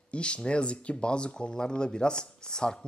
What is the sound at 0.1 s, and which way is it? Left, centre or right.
Speech, left.